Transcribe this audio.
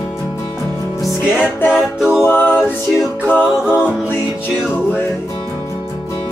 I'm scared that the waters you call home lead you away.